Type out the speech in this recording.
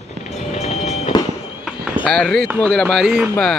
Al ritmo de la marimba.